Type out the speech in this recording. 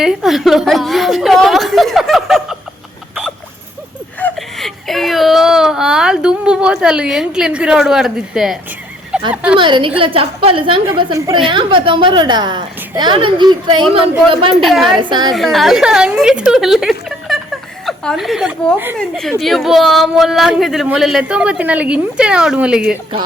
ಅಯ್ಯೋ, ಆಲ್ ದುಂಬು ಪೋತಲ್ಲ, ಎಂಕ್ಲೆನ್ ಪಿರೋಡು ಬಾರ್ದಿತ್ತೆ. ಅತ್ತು ಮಾರೆ, ನಿಕ್ಲ ಚಪ್ಪಲ್ ಸಂಕ ಬಸನ್ ಪುರ ಯಾಂಪ ತೊಂಬರೋಡ ಯಾನೊಂಜಿ ಟ್ರೈ ಮನ್ಪುಗ ಬಂಡಿ ಮಾರೆ ಸಾಜಿ. ಅಲ್ಲ, ಅಂಗಿ ತೂಲೆ. ಅಂದಿದ ಪೋಪುನೆಂಚ? ಅಯ್ಯೋ, ಮೊಲ್ಲ ಹಂಗಿದ್ರೆ ಮೊಲೆಲ್ಲ 94 ಇಂಚನೆ ಆಡು ಮೊಲೆಗೆ.